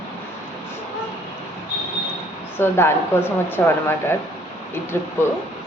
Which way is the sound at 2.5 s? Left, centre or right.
Left.